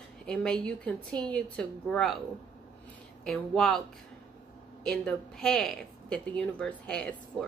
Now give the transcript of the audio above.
And may you continue to grow and walk in the path that the universe has for